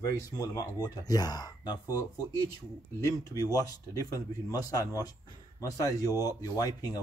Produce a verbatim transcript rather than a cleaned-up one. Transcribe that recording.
Very small amount of water. Yeah. Now for, for each limb to be washed, the difference between masa and wash, masa is you're, you're wiping.